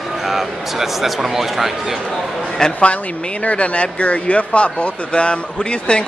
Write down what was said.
So that's what I'm always trying to do. And finally, Maynard and Edgar, you have fought both of them. Who do you think